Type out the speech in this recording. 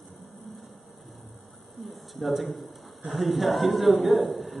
Now, yeah, he's doing good.